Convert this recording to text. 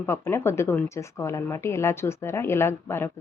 పప్పునే కొద్దిగా ఉంచేసుకోవాలన్నమాట. ఇలా చూసారా, ఇలా మరొక.